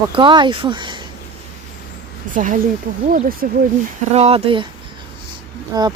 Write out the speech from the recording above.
По кайфу. Взагалі погода сьогодні радує.